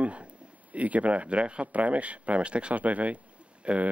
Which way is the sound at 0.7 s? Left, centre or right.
Right.